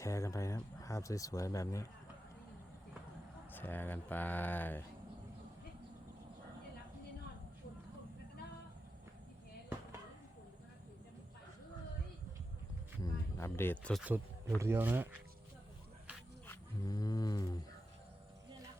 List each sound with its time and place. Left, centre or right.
0.0 s speech: centre
3.5 s speech: centre
13.0 s cricket: centre
14.0 s speech: centre
16.5 s a sound: centre